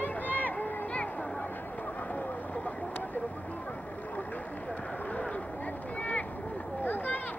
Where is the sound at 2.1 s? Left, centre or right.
Left.